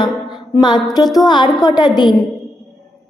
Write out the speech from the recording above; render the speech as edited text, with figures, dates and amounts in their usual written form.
মাত্র তো আর কটা দিন।